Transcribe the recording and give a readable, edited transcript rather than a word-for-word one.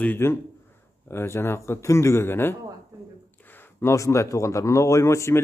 Үйдүн жанагы түндүк экен, э? Ооба, түндүк. Мына ушундай, туугандар, мына оймо.